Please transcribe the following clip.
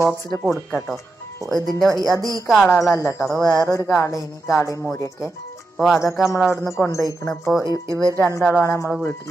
ബോക്സിൽ കൊടുക്കട്ടോ. ഇതിന്റെ അത് ഈ കാളകളല്ല കേട്ടോ, അത് വേറൊരു കാളേനി, കാളയും മൂരിയൊക്കെ. അപ്പോൾ അതൊക്കെ നമ്മൾ അവിടുന്ന് കൊണ്ടുപോയിക്കണം. ഇപ്പോൾ ഇവർ രണ്ടാളുമാണ് നമ്മളെ വീട്ടിൽ.